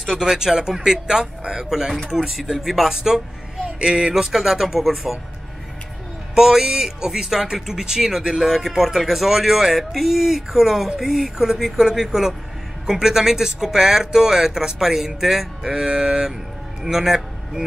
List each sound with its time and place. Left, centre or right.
0.2 s speech: centre
6.3 s speech: centre
8.5 s speech: centre
16.8 s a sound: centre